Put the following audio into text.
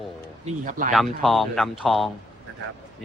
นี่ครับลาย ดำทองดำทอง นะครับ